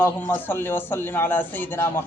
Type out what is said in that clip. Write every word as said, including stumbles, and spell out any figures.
আল্লাহুম্মা সাল্লি ওয়া সাল্লিম আলা সাইয়্যিদিনা।